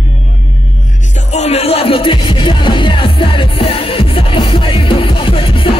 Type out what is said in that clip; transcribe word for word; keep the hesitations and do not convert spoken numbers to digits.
Что умерла внутри себя, но не оставит след. Запах моих духов против.